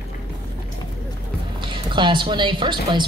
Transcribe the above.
Class 1A first place.